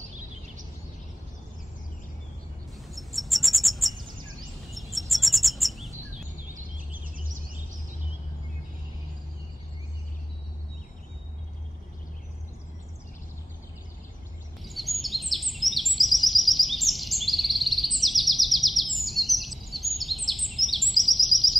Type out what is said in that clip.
(no speech)